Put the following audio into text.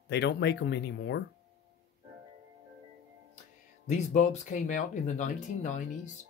They don't make them anymore. These bulbs came out in the 1990s.